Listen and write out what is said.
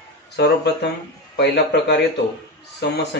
सर्वप्रथम पहिला प्रकार येतो.